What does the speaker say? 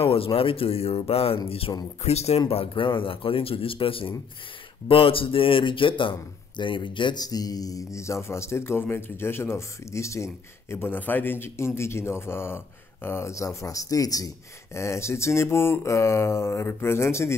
Was married to a Yoruba and is from Christian background, according to this person, but they reject him. They reject the Zamfara state government rejection of this thing, a bona fide indigene of Zamfara state. So Tinubu representing the